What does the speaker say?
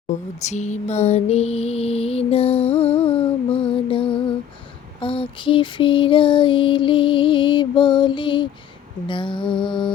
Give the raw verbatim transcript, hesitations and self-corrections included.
ও যে মানে না মানা, আঁখি ফিরাইলে বলে না।